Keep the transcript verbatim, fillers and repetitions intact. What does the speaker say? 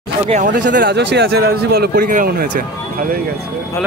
ওকে, আমাদের সাথে রাজস্বী আছে। রাজস্বী, বলো পরীক্ষা কেমন হয়েছে? ভালোই গেছে। ভালো।